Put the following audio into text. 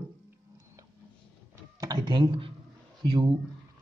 I think you.